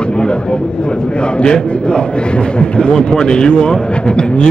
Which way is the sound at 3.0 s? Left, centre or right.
Left.